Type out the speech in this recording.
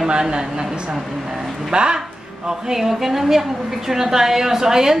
Kayamanan ng isang ina, di ba? Okay, huwag ka na umiyak, mag-picture na tayo. So, ayan.